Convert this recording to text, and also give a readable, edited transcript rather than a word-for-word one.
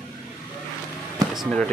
इसमें।